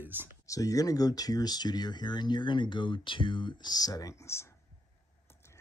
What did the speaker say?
So you're going to go to your studio here and you're going to go to settings.